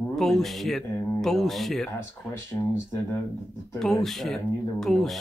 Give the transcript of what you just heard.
Bullshit. And, bullshit. Ask questions that bullshit. I knew there were bullshit. No.